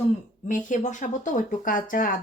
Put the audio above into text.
মেখে বসাবো তো একটু কাঁচা।